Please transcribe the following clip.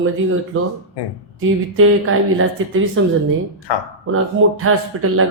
मध्ये भेटलो. ती बी ते काय इलाज ते बी समजत नाही. पुन्हा मोठ्या हॉस्पिटलला.